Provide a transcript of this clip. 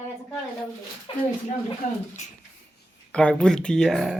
काळं लावलंय. तव्याचं लावलं काळं. काय बोलती?